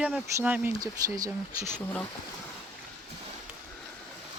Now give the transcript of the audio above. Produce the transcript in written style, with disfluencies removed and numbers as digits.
Wiemy przynajmniej, gdzie przyjedziemy w przyszłym roku.